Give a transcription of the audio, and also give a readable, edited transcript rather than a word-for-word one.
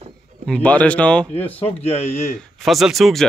बारिश ना हो, ये सूख जाए, ये फसल सूख जाए।